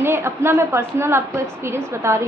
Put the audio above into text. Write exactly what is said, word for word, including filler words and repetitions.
अपना मैं पर्सनल आपको एक्सपीरियंस बता रही।